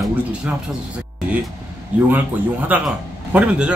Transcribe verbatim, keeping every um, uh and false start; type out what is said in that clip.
우리 둘 힘 합쳐서 저 새끼 이용할 거 이용하다가 버리면 되잖아.